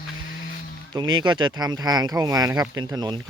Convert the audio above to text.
ตรงนี้ก็จะทำทางเข้ามานะครับ เป็นถนน